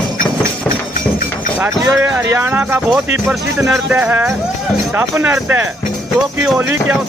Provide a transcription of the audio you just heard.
साथियों, ये हरियाणा का बहुत ही प्रसिद्ध नृत्य है धप नृत्य, जो कि होली के।